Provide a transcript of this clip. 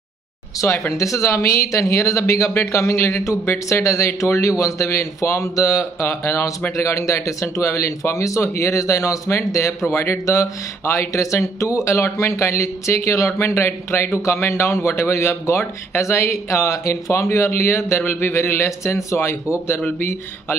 So hi friend, this is Amit and here is the big update coming related to BITSAT. As I told you, once they will inform the announcement regarding the iteration 2, I will inform you. So here is the announcement. They have provided the iteration 2 allotment. Kindly check your allotment, try to comment down whatever you have got. As I informed you earlier, there will be very less chance. So I hope there will be a